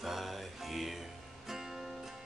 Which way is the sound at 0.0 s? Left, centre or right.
Centre.